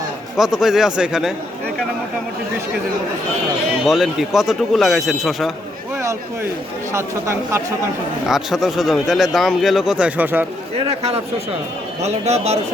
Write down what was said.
কত কেজি আছে এখানে? এখানে মোটামুটি 20 কেজির মতো শসা আছে। বলেন কি, কতটুকু লাগাইছেন শশা? ওই অল্পই, 7 শতাংশ, 8 শতাংশ জমি। 8 শতাংশ জমি। তাহলে দাম গেল কোথায় শশার? এরা খারাপ শসা, ভালোটা 1200।